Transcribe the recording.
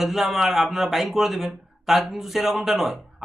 দিলাম আর আপনারা বাইং করে দেবেন, তা কিন্তু সেরকমটা নয়।